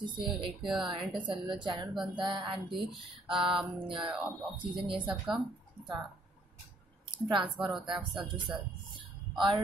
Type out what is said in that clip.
से एक intercellular channel बनता है and the oxygen ये सब का ट्रांसफ़र होता है cell to cell. और।